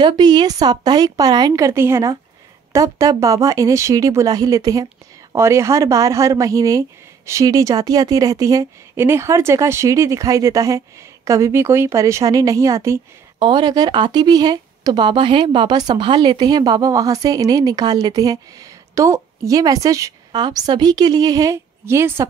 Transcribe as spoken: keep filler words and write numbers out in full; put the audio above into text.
जब भी ये साप्ताहिक पारायण करती है ना, तब तब बाबा इन्हें शिरडी बुला ही लेते हैं और ये हर बार हर महीने शिरडी जाती आती रहती है। इन्हें हर जगह शिरडी दिखाई देता है, कभी भी कोई परेशानी नहीं आती। और अगर आती भी है तो बाबा हैं, बाबा संभाल लेते हैं, बाबा वहाँ से इन्हें निकाल लेते हैं। तो ये मैसेज आप सभी के लिए है, ये सब।